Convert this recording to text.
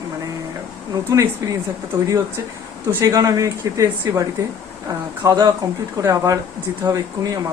মানে নতুন এক্সপিরিয়েন্স একটা তৈরি হচ্ছে। তো সেই কারণে আমি খেতে এসেছি বাড়িতে। খাওয়া দাওয়া কমপ্লিট করে আবার যেতে হবে এক্ষুনি আমার।